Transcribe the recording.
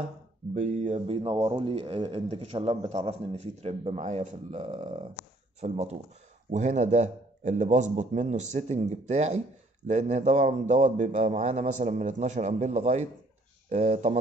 بينوروا لي indication lamp بتعرفني ان في trip معايا في الموتور. وهنا ده اللي بظبط منه ال setting بتاعي، لأن طبعا دوت بيبقى معانا مثلا من 12 امبير لغاية.